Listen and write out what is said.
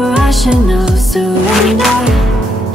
Rational surrender.